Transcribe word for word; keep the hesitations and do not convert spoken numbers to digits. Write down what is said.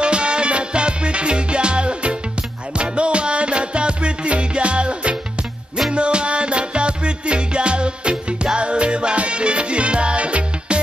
Not a pretty girl. I'm a no one not a pretty girl. Me no one not a pretty girl. Pretty girl live at the general.